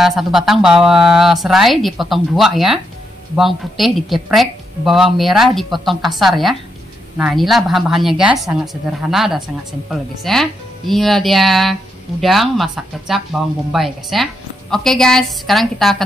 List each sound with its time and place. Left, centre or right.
0.0 s speech: centre